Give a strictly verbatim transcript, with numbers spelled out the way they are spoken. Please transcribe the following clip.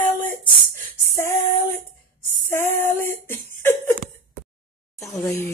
Salad, salad, salad. Salad right here.